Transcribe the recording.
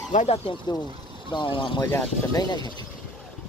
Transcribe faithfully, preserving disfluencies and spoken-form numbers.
Vai dar tempo de eu dar uma olhada também, né, gente?